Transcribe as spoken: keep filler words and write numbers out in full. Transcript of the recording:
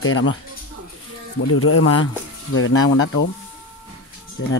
Ok lắm rồi. Bốn triệu rưỡi mà về Việt Nam còn đắt ốm. Đây là.